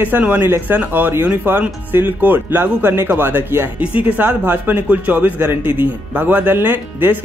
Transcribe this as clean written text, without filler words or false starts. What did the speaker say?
Nation one election और uniform civil code लागू करने का वादा किया है। इसी के साथ भाजपा ने कुल 24 गारंटी दी है। भगवा दल ने देश।